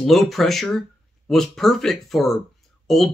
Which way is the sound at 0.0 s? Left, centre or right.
Centre.